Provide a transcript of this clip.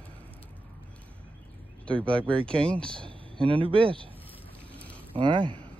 Three blackberry canes in a new bed. All right.